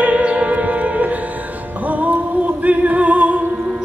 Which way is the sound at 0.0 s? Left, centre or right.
Right.